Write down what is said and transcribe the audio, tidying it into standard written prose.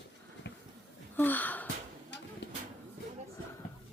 아.